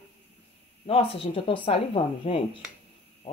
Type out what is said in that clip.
Nossa, gente, eu tô salivando, gente.